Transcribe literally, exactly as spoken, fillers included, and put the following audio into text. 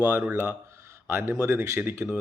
ുള്ള അനുമതി നിഷേധിക്കുന്നു.